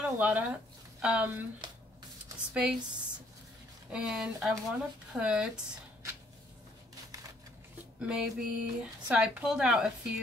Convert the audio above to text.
A lot of space, and I want to put maybe, so I pulled out a few.